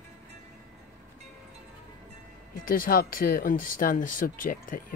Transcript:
It does help to understand the subject that you're